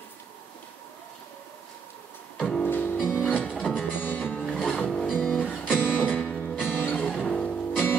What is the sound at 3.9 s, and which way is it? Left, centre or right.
Music, left.